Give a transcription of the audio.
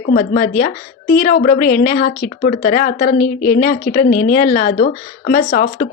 ಮಧ್ಯ ಮಧ್ಯ ತೀರಾ ಒಬ್ರೊಬ್ರು ಎಣ್ಣೆ ಹಾಕಿ ಇಟ್ಬಿಡ್ತಾರೆ. ಆ ಥರ ಎಣ್ಣೆ ಹಾಕಿಟ್ರೆ ನೆನೆಯಲ್ಲ ಅದು, ಆಮೇಲೆ ಸಾಫ್ಟ್.